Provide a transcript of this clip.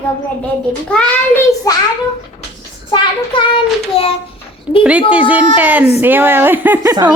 ગમે ડેડી ખાલી શાહરુખ ખાન કે પ્રીતિ ઝિન્ટા એવા.